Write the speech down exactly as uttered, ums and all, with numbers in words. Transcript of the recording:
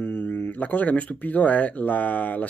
La cosa che mi ha stupito è la, la